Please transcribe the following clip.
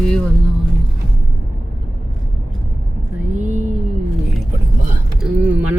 வந்தோம். படுக்குமா? மணல்.